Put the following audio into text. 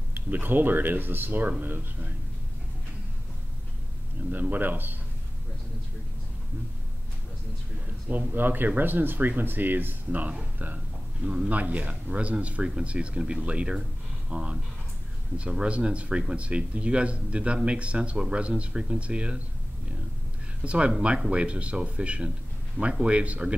The colder it is, the slower it moves, right? And then what else? Resonance frequency. Hmm? Resonance frequency. Well, okay, resonance frequency is not yet. Resonance frequency is going to be later on. And so resonance frequency, did that make sense what resonance frequency is? Yeah. That's why microwaves are so efficient. Microwaves are going